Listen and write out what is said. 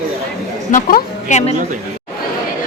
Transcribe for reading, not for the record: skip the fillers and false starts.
नको कॅमेरा.